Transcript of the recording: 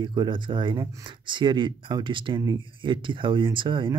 रहेछ, होइन। Share outstanding 80,000 छ, होइन।